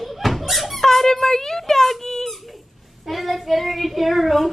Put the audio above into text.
Autumn, are you doggy? And let's get her in your room.